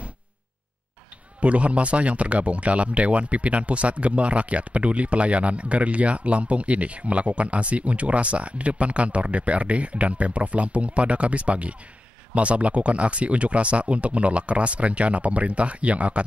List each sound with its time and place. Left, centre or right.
1.4 s speech: right